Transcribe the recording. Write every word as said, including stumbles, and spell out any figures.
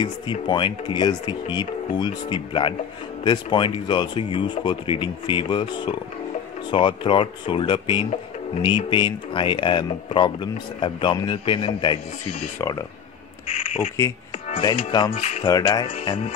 Is the point, clears the heat, cools the blood. This point is also used for treating fever, so sore throat, shoulder pain, knee pain, eye um, problems, abdominal pain and digestive disorder. Okay, then comes third eye and